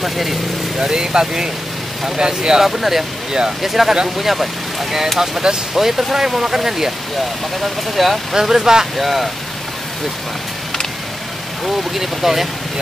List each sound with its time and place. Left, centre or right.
0.0 s speech: centre
0.7 s speech: centre
2.8 s speech: centre
11.6 s speech: centre